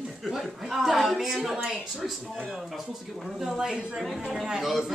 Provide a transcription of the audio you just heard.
What? I haven't seen Oh, man, the it. light. Seriously, I was supposed to get one earlier. The light is right behind your head. You know, the